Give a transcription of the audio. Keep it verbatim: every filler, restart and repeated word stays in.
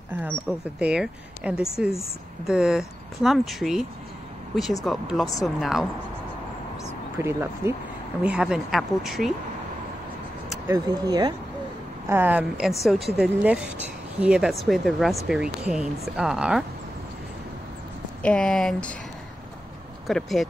Um, over there. And this is the plum tree, which has got blossom now. It's pretty lovely. And we have an apple tree over here. Um, and so to the left here, that's where the raspberry canes are. And got a pear